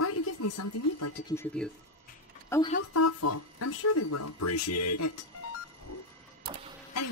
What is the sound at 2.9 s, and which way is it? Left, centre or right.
Speech, left.